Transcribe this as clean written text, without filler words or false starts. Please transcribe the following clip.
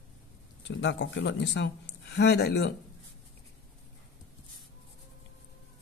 Chúng ta có kết luận như sau: hai đại lượng.